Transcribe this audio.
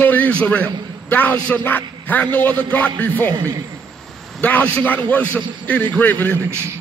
To Israel, thou shalt not have no other God before me. Thou shalt not worship any graven image.